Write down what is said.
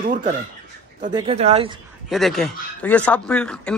जरूर करें। तो देखें गाइस, ये देखें, तो ये सब फिर।